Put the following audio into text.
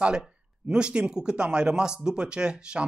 Sale. Nu știm cu cât a mai rămas după ce și-a